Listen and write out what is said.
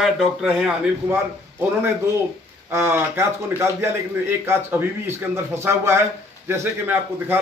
Doctor हैं अनिल कुमार, उन्होंने दो कांच को निकाल दिया, लेकिन एक कांच अभी भी इसके अंदर फंसा हुआ है। जैसे कि मैं आपको दिखा।